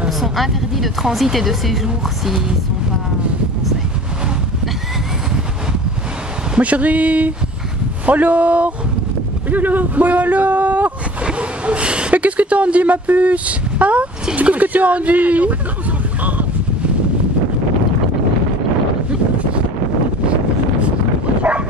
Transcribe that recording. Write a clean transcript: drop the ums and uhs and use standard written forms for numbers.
Sont interdits de transit et de séjour s'ils sont pas français. Ma chérie, alors? Oui, alors? Et qu'est-ce que t'en dis, ma puce? Hein? Qu'est-ce que tu en dis?